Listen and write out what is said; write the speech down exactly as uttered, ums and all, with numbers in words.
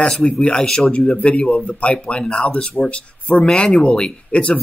Last week, we I showed you the video of the pipeline and how this works for manually. It's a